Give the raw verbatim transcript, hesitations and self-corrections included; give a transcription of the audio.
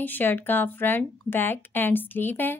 Shirt का front, back and sleeve है।